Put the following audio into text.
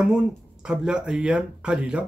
قبل أيام قليلة.